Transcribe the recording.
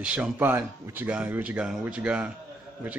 Champagne, wuchigaña, wuchigaña, wuchigaña, wuchigaña.